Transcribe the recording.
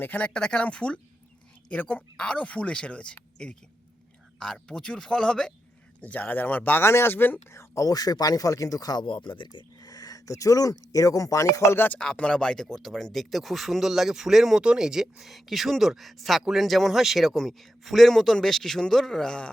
এখানে একটা দেখালাম ফুল, এরকম আরও ফুল এসে রয়েছে এদিকে, আর প্রচুর ফল হবে। যারা যারা আমার বাগানে আসবেন অবশ্যই পানি ফল কিন্তু খাওয়াবো আপনাদেরকে। তো চলুন, এরকম পানি ফল গাছ আপনারা বাড়িতে করতে পারেন, দেখতে খুব সুন্দর লাগে ফুলের মতন। এই যে কি সুন্দর সাকুলেন্ট যেমন হয় সেরকমই ফুলের মতন, বেশ কি সুন্দর।